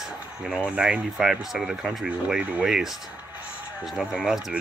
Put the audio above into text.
You know, 95% of the country is laid to waste. There's nothing left of it.